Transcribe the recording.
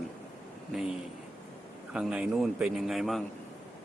นี่ ข้างในนู่นเป็นยังไงมั่ง